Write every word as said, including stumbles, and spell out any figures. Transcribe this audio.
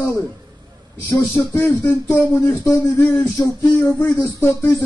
Що ще тиждень тому ніхто не вірив, що в Києві вийде сто тисяч.